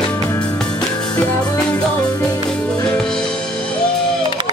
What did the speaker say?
Yeah, we're gonna need love.